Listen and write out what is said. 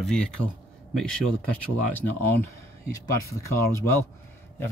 Vehicle, make sure the petrol light's not on. It's bad for the car as well.